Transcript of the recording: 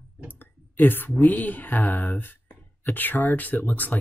If we have a charge that looks like